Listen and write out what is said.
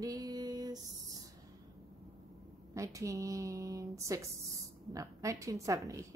1970.